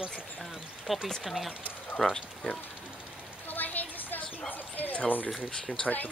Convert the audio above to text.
Lots of poppies coming up. Right, yep. So how long do you think it's going to take to